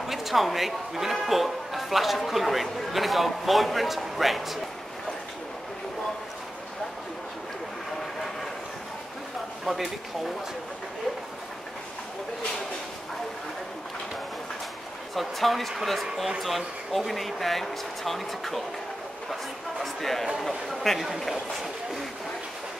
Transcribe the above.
With Tony, we're going to put a flash of colour in. We're going to go vibrant red. Might be a bit cold. So Tony's colour's all done. All we need now is for Tony to cook. That's the air, not anything else.